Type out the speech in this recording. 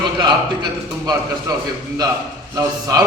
ಆರ್ಥಿಕತೆ ತುಂಬ ಕಷ್ಟವಾಗಿರೋದ್ರಿಂದ ನಾವು.